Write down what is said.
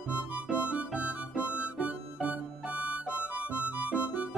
(no speech)